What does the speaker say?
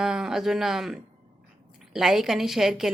अजून लायक आनी शेअर केलें.